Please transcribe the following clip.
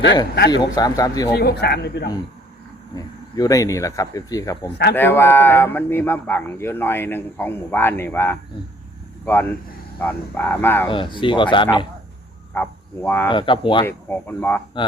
เด้อ 463 346 463 นี่พี่น้อง นี่อยู่ในนี่แหละครับ FC ครับผม สาม แต่ว่ามันมีมาบังอยู่หน่อยหนึ่งของหมู่บ้านนี่ว่า ก่อนตอนป่ามา เออ 493 นี่ กลับหัว เออกลับหัว เลข 6มันบ่